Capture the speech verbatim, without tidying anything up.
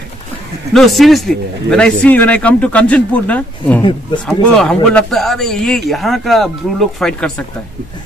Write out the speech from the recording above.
No, seriously, when I see, when I come to Kanchanpur ना, हमको हमको लगता है अरे ये यहाँ का ब्रू लोग फाइट कर सकता है।